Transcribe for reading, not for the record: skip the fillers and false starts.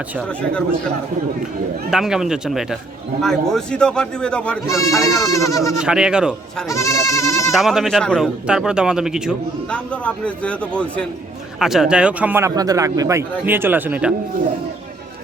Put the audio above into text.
আচ্ছা, দাম কেমন যাচ্ছেন ভাই এটা? ভাই বলছি তো অফার দিবে, তো অফার দিলাম, 11.5 দিলাম। 11.5। 11.5। দামাদামি, তারপরে দামাদামি কিছু? দাম ধরো আপনি যেহেতু বলছেন। আচ্ছা, যাই হোক, সম্মান আপনাদের রাখবে ভাই। নিয়ে চলে আসেন এটা।